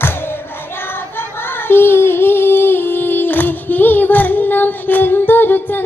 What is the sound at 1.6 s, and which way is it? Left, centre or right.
Child singing, left.